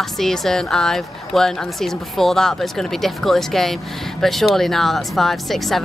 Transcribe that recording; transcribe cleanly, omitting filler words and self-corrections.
Last season I've won, and the season before that, but it's going to be difficult this game. But surely now that's 5, 6, 7.